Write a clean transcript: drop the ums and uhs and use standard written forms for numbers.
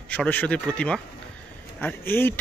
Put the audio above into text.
সরস্বতী প্রতিমা। আর এই